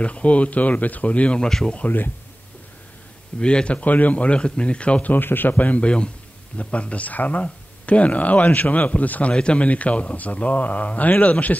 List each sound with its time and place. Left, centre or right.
0.0 s a man's voice: left
3.3 s a man's voice: centre
5.1 s a man's voice: left
9.3 s a man's voice: left